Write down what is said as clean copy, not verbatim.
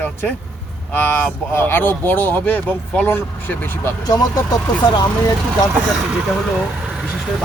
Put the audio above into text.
হচ্ছে আরো বড় হবে এবং ফলন সে বেশি পাবে। চমৎকার তথ্য স্যার। আমি একটু জানতে চাচ্ছি, যেটা হলো বিশেষ করে।